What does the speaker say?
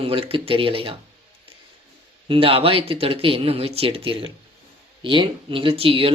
உங்களுக்கு தெரியலையா? இந்த அபாயத்தை தடுக்க என்ன முயற்சி எடுத்தீர்கள்? ஏன் நிகழ்ச்சி 7?